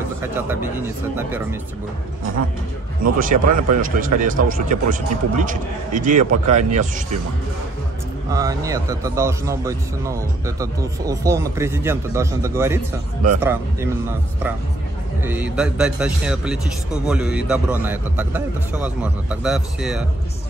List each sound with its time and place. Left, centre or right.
0.2 s a man's voice: centre
3.2 s speech: right
8.3 s a man's voice: centre